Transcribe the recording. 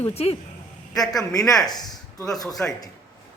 উচিত? এটা একটা মিনাস to the society.